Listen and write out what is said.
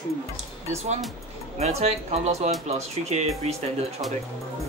This one, when attack, count plus 1 plus 3k, pretty standard trial deck.